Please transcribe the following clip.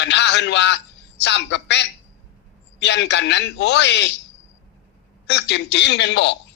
คันถ้าเฮินว่า 3 กับ 8 เปลี่ยนกันนั้น โอ้ย ถึกเต็มตีนแม่นบ่